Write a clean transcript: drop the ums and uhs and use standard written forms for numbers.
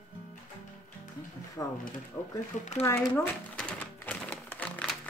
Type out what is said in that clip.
Dan vouwen we dat ook even klein op.